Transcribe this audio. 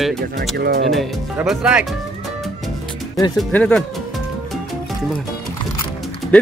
3,5 kilo. Ini. Double strike. Sini, sini Tuan. Timbangan.